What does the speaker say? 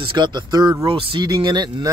It's got the third row seating in it.